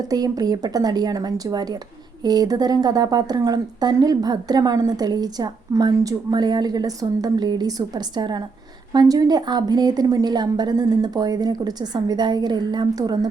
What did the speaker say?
ത്തെയും പ്രിയപ്പെട്ട നടിയാണ് മഞ്ജു വാര്യർ. ഏതുതരം കഥാപാത്രങ്ങളും തന്നിൽ ഭദ്രമാണെന്ന് തെളിയിച്ച മഞ്ജു മലയാളികളുടെ സ്വന്തം ലേഡി സൂപ്പർ സ്റ്റാറാണ്. മഞ്ജുവിന്റെ അഭിനയത്തിന് മുന്നിൽ അമ്പരന്ന് നിന്ന് പോയതിനെക്കുറിച്ച് സംവിധായകരെല്ലാം തുറന്നു.